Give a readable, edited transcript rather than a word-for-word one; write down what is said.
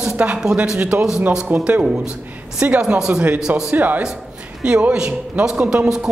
Estar por dentro de todos os nossos conteúdos, siga as nossas redes sociais e hoje nós contamos com